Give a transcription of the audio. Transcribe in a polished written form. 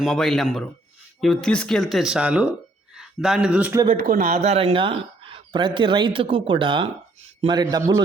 Mobile number ఇవి తీసుకెళ్తే చాలు. దాన్ని దృష్టిలో పెట్టుకున్న ఆధారంగా ప్రతి రైతుకు కూడా మరి డబ్బులు.